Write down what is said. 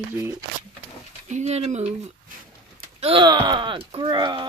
You gotta move. Ugh, gross.